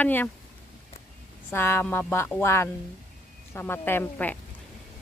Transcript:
Sama bakwan, sama tempe.